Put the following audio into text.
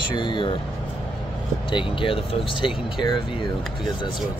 Sure you're taking care of the folks taking care of you, because that's what